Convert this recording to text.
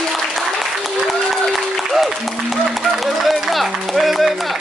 Elena, Elena.